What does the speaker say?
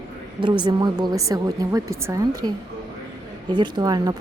Друзі, ми були сьогодні в Епіцентрі і віртуально.